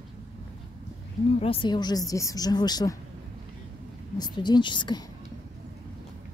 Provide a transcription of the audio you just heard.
Ну, раз я уже здесь, уже вышла на Студенческой.